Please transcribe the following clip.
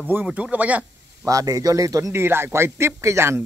Vui một chút các bác nhá. Và để cho Lê Tuấn đi lại quay tiếp cái dàn.